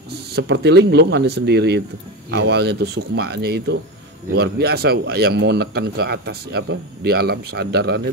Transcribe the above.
Seperti linglung aneh sendiri itu. Awalnya itu sukmanya itu luar biasa yang mau nekan ke atas apa di alam sadarannya.